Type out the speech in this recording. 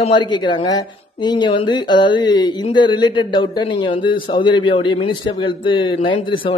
மாதிரி கேட்குறாங்க. நீங்கள் வந்து அதாவது இந்த ரிலேட்டட் டவுட்டை நீங்கள் வந்து சவுதி அரேபியாவுடைய ministry of health 937.